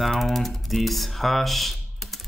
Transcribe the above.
Down this hash.